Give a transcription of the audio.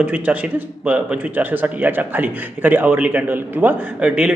25,400 ते 25,460 याच्या खाली एखादी आवरली कॅन्डल किंवा डेली.